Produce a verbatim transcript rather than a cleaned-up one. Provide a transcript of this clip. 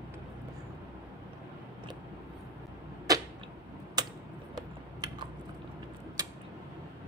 (no speech)